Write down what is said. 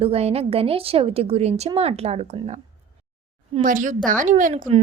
పండుగ అయిన గణేష్ చవితి గురించి మాట్లాడుకుందాం మరియు దాని వెనుకున్న.